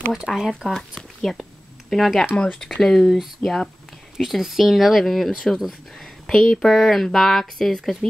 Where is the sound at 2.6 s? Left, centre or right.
Centre.